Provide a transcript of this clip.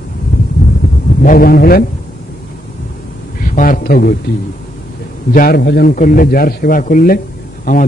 ভগবান হলেন স্বার্থগতি, যার ভজন করলে, যার সেবা করলে আমাদের।